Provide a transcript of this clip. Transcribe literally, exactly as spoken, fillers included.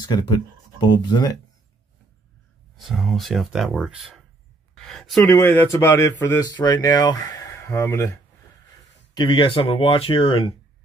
Just gotta put bulbs in it. So we'll see if that works. So anyway, that's about it for this right now. I'm gonna give you guys something to watch here and